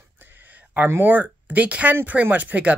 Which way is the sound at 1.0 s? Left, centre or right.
Right.